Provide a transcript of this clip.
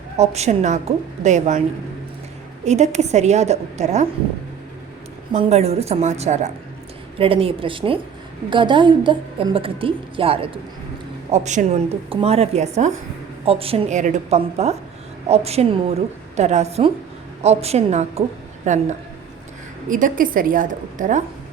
Option 4 Udayavani. ಇದಕ್ಕೆ ಸರಿಯಾದ ಉತ್ತರ ಮಂಗಳೂರು ಸಮಾಚಾರ. ಎರಡನೆಯ ಪ್ರಶ್ನೆ, ಗದಾಯುದ್ಧ ಎಂಬ ಕೃತಿ ಯಾರದು? Option 1 Kumaravyasa, option 2 Pampa, option 3 Tarasu, option 4 ರನ್ನ. ಇದಕ್ಕೆ ಸರಿಯಾದ ಉತ್ತರ.